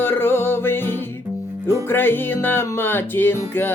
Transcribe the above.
Кольоровий, Україна матінка.